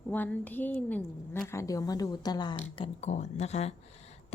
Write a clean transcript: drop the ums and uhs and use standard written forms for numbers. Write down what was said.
วันที่1นะคะ เดี๋ยวมาดูตารางกันก่อนนะคะ